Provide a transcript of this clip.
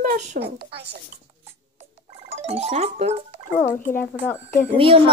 Special. You sad, bro? Oh, he leveled up. Give him We are.